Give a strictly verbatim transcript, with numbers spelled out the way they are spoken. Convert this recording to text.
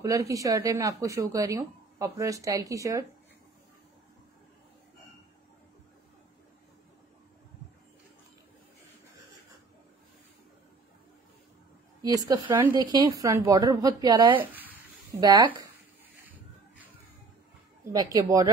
Popular की shirt है, मैं आपको शो कर रही हूँ, पॉपुलर स्टाइल की शर्ट। ये इसका फ्रंट देखें, फ्रंट बॉर्डर बहुत प्यारा है, बैक बैक के बॉर्डर।